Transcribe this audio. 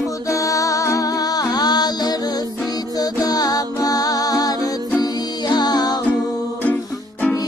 და ალერსიც და მარტიაო.